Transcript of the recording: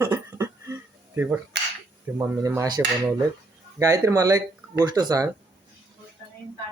ते बघ, ते मम्मीने मासे बनवलेत. गायत्री, मला एक गोष्ट सांग.